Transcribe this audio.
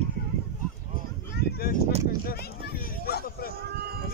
Гледай човека, излез, излез напред.